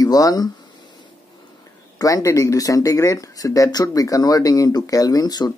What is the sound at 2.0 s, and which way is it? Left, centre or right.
Speech, left.